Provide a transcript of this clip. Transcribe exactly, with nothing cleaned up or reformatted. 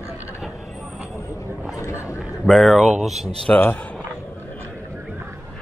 Barrels and stuff.